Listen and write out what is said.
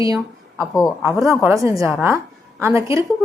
அப்போது அவர் தான் கொலை செஞ்சாரா? அந்த கிறுக்கு.